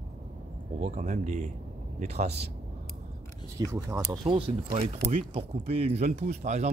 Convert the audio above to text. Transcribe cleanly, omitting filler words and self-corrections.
On voit quand même des traces. Ce qu'il faut faire attention, c'est de ne pas aller trop vite pour couper une jeune pousse, par exemple.